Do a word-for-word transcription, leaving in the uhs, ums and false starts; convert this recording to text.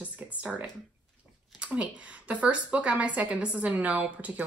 Just get started. Okay, the first book on my stack, and this is in no particular